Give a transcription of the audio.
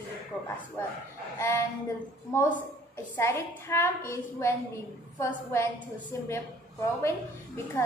Group as well. And the most excited time is when we first went to Siem Reap province, because